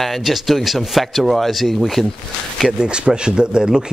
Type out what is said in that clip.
And just doing some factorising, we can get the expression that they're looking